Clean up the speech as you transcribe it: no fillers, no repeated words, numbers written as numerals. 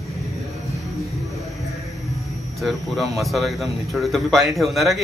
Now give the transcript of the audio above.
तर पुरा मसाला एकदम निचोड. तुम्ही पाणी ठेवणार आहे की?